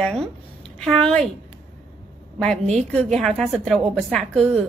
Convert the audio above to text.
ងហើយបែបនេះគឺគេហៅថាសត្រូវឧបសគ្គគឺ។